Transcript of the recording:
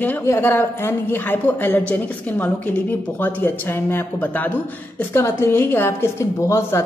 ये अगर आप एंड ये hypo allergenic skin वालों के लिए भी बहुत ही अच्छा है। मैं आपको बता दूं, इसका मतलब यही कि आपकी स्किन बहुत ज्यादा